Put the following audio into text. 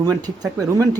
Rumen ঠিক থাকবে। Rumen.